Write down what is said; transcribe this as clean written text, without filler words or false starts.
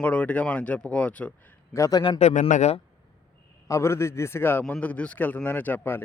కూడా ఒకటిగా మనం చెప్పుకోవచ్చు. గతం కంటే మిన్నగా అభివృద్ధి దిశగా ముందుకు దూసుకెళ్తుందనే చెప్పాలి.